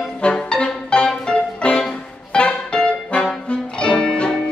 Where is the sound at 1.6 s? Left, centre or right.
Left.